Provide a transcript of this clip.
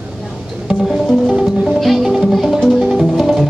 Yeah, you can play.